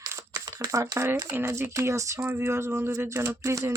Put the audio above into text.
তার পার্টনারের এনার্জি কী আসছে আমার ভিউয়ার্স বন্ধুদের জন্য, প্লিজ।